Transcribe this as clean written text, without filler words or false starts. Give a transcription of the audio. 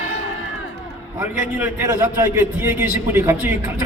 빨갱이를 때려잡자 이게 뒤에 계신 분이 갑자기 깜짝.